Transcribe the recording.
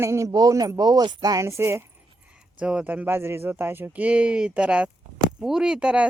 એની બહુ ને બહુ જ તાણ છે. જો તમે બાજરી જોતા હશો કેવી તરા પૂરી તરા.